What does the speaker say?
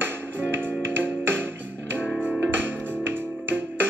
(no speech)